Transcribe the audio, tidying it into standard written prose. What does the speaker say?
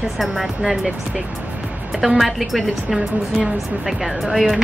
Sa matte na lipstick. Itong matte liquid lipstick naman kung gusto niyo ng mas matagal. So, ayun.